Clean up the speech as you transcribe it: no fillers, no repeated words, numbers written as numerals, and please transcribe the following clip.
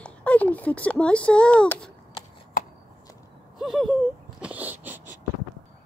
I can fix it myself.